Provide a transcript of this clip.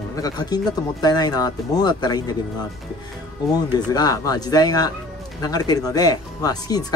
なんか課金だともったいないなって、物だったらいいんだけどなって思うんですが、まあ時代が流れてるので、まあ好きに使